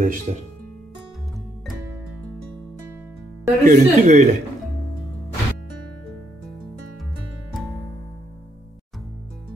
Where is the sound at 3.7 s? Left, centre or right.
Right.